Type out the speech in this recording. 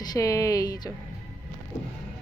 সেই।